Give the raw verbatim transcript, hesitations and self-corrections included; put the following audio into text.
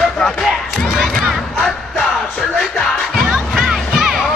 安打全垒打。刘凯。